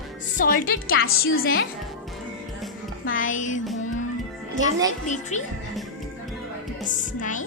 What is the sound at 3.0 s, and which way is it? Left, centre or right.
Music, left.